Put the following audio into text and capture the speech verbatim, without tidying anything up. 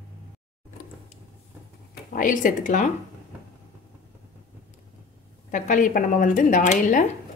Oil சேர்த்துக்கலாம். தக்காளி இப்போ நம்ம வந்து இந்த ஆயிலில்